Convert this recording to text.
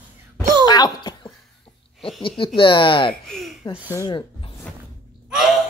Ow! You do that? That hurt.